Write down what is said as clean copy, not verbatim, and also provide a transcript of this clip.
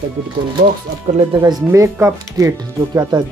Kit को unbox. अब कर लेते हैं guys makeup kit, जो कि आता है।